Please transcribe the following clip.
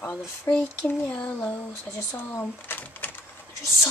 All the freaking yellows. I just saw them. I just saw.